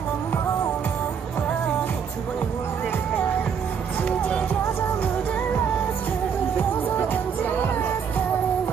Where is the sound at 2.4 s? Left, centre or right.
Left.